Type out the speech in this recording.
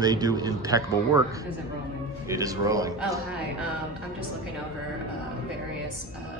They do impeccable work. Is it rolling? It is rolling. Oh, hi. I'm just looking over various